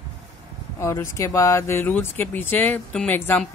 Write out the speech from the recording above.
और उसके बाद रूल्स के पीछे तुम एग्जाम्पल।